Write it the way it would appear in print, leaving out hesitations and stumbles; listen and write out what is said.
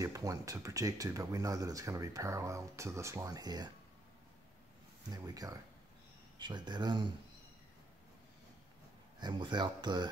Point to project to, but we know that it's going to be parallel to this line here. And there we go. Shade that in, and without the